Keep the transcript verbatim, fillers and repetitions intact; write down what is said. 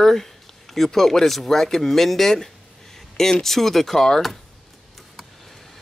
You put what is recommended into the car.